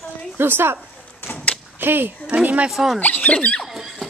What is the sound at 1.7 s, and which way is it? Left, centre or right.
Speech, right.